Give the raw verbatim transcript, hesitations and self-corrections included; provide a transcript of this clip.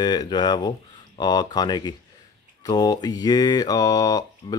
जो है वो आ, खाने की। तो ये आ,